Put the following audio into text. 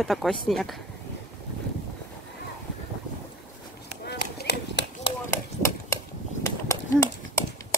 Такой снег.